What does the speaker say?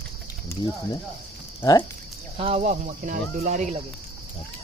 बीच में है। हाँ, वह हुआ किनारे दुलारी के लगे। अच्छा।